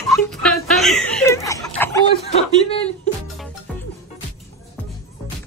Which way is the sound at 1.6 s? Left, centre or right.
Centre.